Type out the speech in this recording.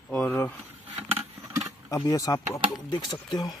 और अब ये सांप को आप लोग देख सकते हो।